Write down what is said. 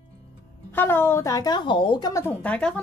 Hello，大家好，今日同大家分